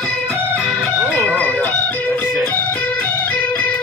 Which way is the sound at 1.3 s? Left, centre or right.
Centre.